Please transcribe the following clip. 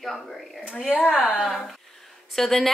Younger years. Yeah. So the